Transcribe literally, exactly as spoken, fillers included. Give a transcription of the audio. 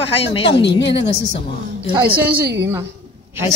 还有没有？洞里面那个是什么？海参是鱼吗？海。